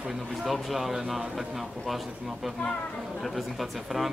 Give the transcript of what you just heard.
Powinno być dobrze, ale tak na poważnie to na pewno reprezentacja Francji.